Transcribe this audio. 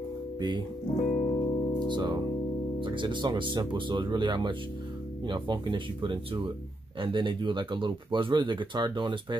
B. So, like I said, this song is simple, so it's really how much, you know, funkiness you put into it. And then they do like a little, well, it's really the guitar doing this.